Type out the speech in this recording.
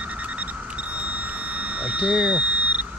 Right there.